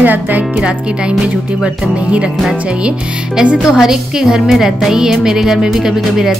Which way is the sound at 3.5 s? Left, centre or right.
Centre.